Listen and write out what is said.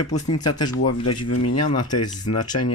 Przepustnica też była widać wymieniana, to jest znaczenie.